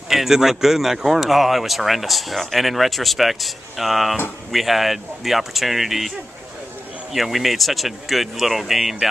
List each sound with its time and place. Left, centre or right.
0.1 s speech: centre